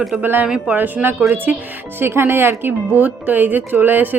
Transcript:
ছোটোবেলায় আমি পড়াশোনা করেছি, সেখানেই আর কি বুথ। তো এই যে চলে এসেছি।